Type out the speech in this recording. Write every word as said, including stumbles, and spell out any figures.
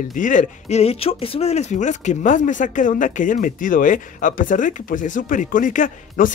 Líder. Y de hecho es una de las figuras que más me saca de onda que hayan metido, ¿eh? A pesar de que pues es súper icónica, no sé.